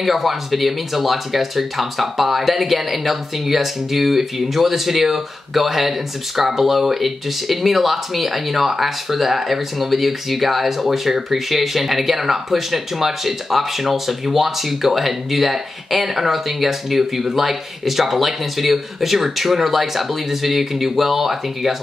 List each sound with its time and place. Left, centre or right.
0.0 s speech: centre